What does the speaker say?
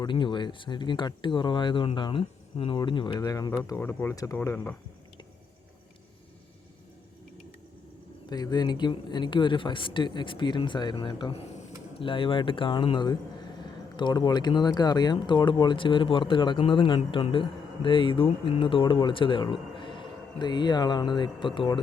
ഒടിഞ്ഞു പോയത്. ശരിക്കും കട്ടി കുറവായതുകൊണ്ടാണ് അങ്ങനെ ഒടിഞ്ഞു പോയത്. കണ്ടോ, തോട് പൊളിച്ച തോട് കണ്ടോ. അപ്പോൾ ഇത് എനിക്കും ഒരു ഫസ്റ്റ് എക്സ്പീരിയൻസ് ആയിരുന്നു കേട്ടോ, ലൈവായിട്ട് കാണുന്നത്. തോട് പൊളിക്കുന്നതൊക്കെ അറിയാം, തോട് പൊളിച്ച് ഇവർ പുറത്ത് കിടക്കുന്നതും കണ്ടിട്ടുണ്ട്. ദേ ഇതും ഇന്ന് തോട് പൊളിച്ചതേ ഉള്ളൂ. ദേ ഈ ആളാണ് ഇപ്പോൾ തോട്.